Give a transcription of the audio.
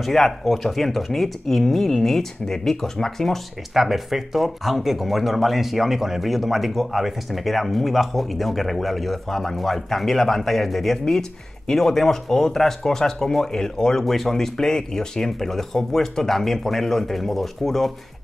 Luminosidad 800 nits y 1000 nits de picos máximos, está perfecto, aunque como es normal en Xiaomi con el brillo automático a veces se me queda muy bajo y tengo que regularlo yo de forma manual. También la pantalla es de 10 bits y luego tenemos otras cosas como el Always On Display, que yo siempre lo dejo puesto, también ponerlo entre el modo oscuro,